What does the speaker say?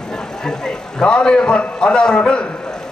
Kaliappan அன்னார்கள்.